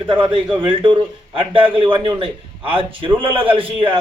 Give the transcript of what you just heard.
తర్వాత ఇక వెల్టూరు, అడ్డాకులు ఇవన్నీ ఉన్నాయి. ఆ చెరువులలో కలిసి.